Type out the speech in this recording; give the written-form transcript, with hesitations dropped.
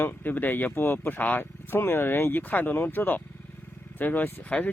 对不对？也不啥，聪明的人一看都能知道。所以说还是。